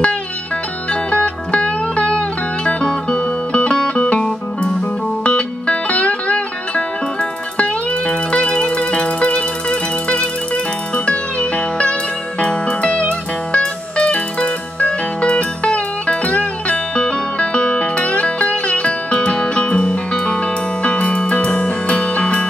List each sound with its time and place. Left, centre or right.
1.1 s music: left
4.2 s music: centre